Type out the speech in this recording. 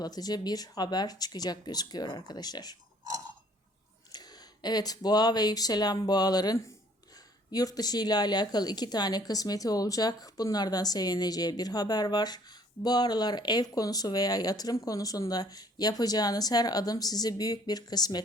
Bir haber çıkacak gözüküyor arkadaşlar. Evet, boğa ve yükselen boğaların yurt dışı ile alakalı iki tane kısmeti olacak. Bunlardan sevineceği bir haber var. Bu aralar ev konusu veya yatırım konusunda yapacağınız her adım sizi büyük bir kısmet.